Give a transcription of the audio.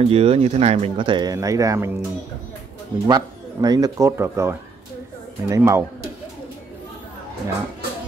Dứa như thế này mình có thể lấy ra mình vắt lấy nước cốt được rồi, mình lấy màu. Đó.